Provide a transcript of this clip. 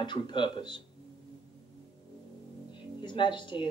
My true purpose. His Majesty.